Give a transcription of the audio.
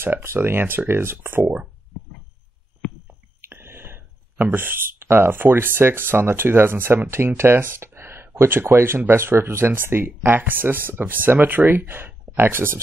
So the answer is 4. Number 46 on the 2017 test. Which equation best represents the axis of symmetry? Axis of